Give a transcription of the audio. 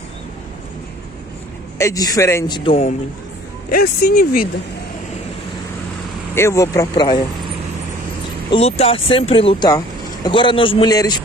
É diferente do homem. É assim a vida. Eu vou pra praia. Lutar, sempre lutar. Agora nós mulheres.